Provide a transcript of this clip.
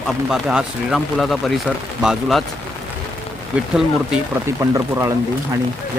आपण पाहतोय हा श्रीराम पुलाचा परिसर, बाजूलाच विठ्ठल मूर्ती प्रति पंढरपूर आळंदी आणि या.